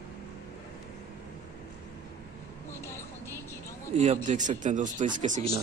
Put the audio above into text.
ये आप देख सकते हैं दोस्तों इसके सिग्नल।